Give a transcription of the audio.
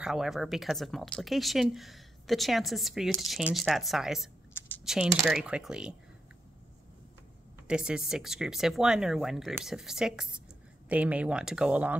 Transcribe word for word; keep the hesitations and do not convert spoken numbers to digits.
However, because of multiplication, the chances for you to change that size change very quickly. This is six groups of one or one groups of six. They may want to go along.